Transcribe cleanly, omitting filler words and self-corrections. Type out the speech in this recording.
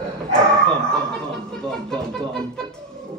Bum, bum, bum, bum, bum, bum.